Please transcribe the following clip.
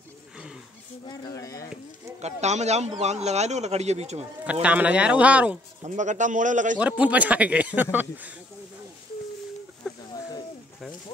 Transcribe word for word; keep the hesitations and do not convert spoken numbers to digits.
कट्टा में जाम बांध लगा लो लकड़ी के बीच में। कट्टा में ना जा रहा उधारू। हम कट्टा मोड़े लकड़ी और पूंछ बचाएंगे।